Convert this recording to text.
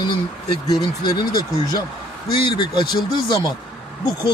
Ek görüntülerini de koyacağım. Bu airbag açıldığı zaman bu kol